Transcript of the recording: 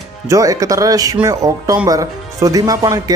જો 31મી ઓક્ટોબર સુધીમાં પણ.